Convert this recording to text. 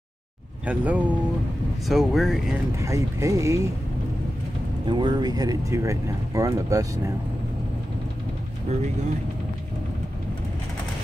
Hello. So we're in Taipei, and where are we headed to right now? We're on the bus now. Where are we going?